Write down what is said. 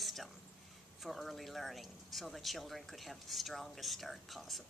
System for early learning so the children could have the strongest start possible.